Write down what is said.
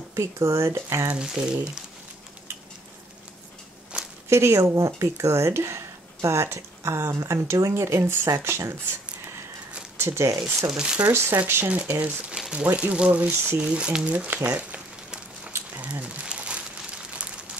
Be good and the video won't be good, but I'm doing it in sections today. So the first section is what you will receive in your kit, and